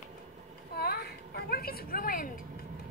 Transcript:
Aw, our work is ruined.